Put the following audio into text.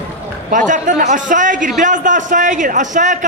Bacaklarını aşağıya gir. Biraz daha aşağıya gir. Aşağıya.